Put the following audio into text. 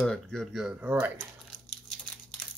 Good, good, good. All right.